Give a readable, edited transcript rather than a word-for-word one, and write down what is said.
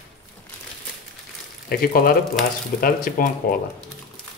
É que colaram o plástico, botaram tipo uma cola.